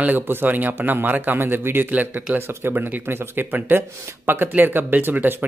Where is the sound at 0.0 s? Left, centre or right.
Right.